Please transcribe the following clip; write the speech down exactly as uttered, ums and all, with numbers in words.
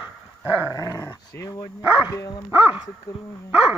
Сегодня в белом танце кружим.